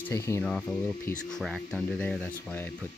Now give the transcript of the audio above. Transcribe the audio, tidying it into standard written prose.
Taking it off, a little piece cracked under there. That's why I put